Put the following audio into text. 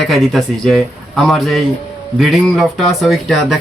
দেখাই দিতেছি যে আমার যেই ব্লিডিং লফটা আছে ওইটা।